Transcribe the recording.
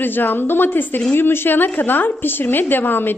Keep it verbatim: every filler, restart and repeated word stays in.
Domateslerim yumuşayana kadar pişirmeye devam edeceğim.